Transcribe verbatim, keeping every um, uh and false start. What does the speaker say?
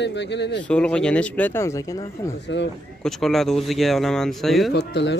So'lig'iga necha pul aytamiz aka narxini? Qo'chqorlarni o'ziga olaman desa-yu. Kattalar.